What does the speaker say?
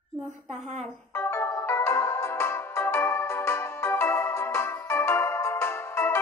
Muhtahar.